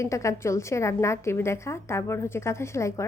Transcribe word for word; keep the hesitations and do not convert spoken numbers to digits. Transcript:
তিনটা কাজ চলছে, রান্না, টিভি দেখা, তারপর হচ্ছে কাঁথা সেলাই করা।